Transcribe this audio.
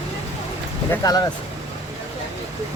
এটা কালার আছে।